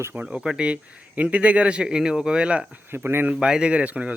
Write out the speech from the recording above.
చూసుకోండి. ఒకటి ఇంటి దగ్గర ఒకవేళ ఇప్పుడు నేను బావి దగ్గర వేసుకున్నాను.